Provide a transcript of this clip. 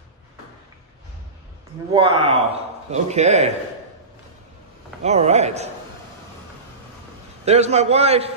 Wow. Okay. All right. There's my wife.